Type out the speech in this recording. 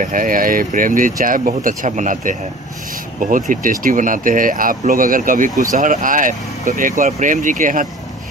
है। ये प्रेम जी चाय बहुत अच्छा बनाते हैं, बहुत ही टेस्टी बनाते हैं। आप लोग अगर कभी कुशहर आए तो एक बार प्रेम जी के यहाँ।